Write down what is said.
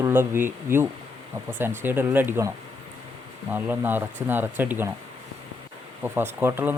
View. അപ്പോൾ സൺഷെയ്ഡെല്ലാം അടിക്കണം, നല്ല നിറച്ച് നിറച്ചടിക്കണം. അപ്പോൾ ഫസ്റ്റ് ക്വാർട്ടറിൽ.